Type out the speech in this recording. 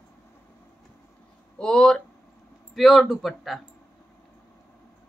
और प्योर दुपट्टा।